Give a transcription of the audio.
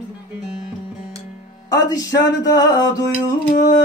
Adı şanı da duyulur.